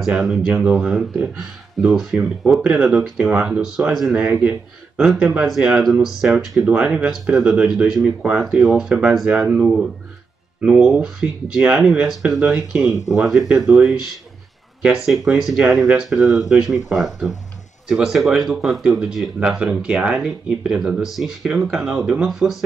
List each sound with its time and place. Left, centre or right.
0.2 s speech: centre
4.1 s speech: centre
5.0 s speech: centre
6.7 s speech: centre
17.8 s speech: centre
21.5 s speech: centre